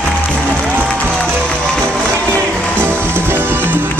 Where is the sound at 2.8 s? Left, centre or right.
Right.